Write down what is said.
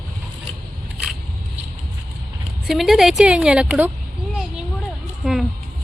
Cement തേച്ച് കഴിഞ്ഞാ ലക്കടു? ആണോ?